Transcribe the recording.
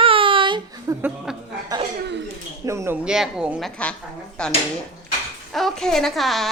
หนุ่มๆแยกวงนะคะ ตอนนี้ โอเคนะคะ